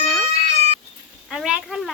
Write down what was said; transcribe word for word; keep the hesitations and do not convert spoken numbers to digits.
আমরা এখন।